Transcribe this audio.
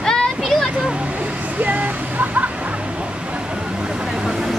Pilou, à toi.